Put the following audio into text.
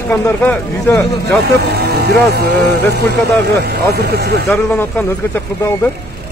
Чыккандарга үйдө жатып, бир аз республикадагы азыркы жарыяланып аткан өзгөчө кырдаалды.